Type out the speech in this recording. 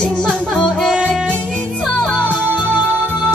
千万块的基础。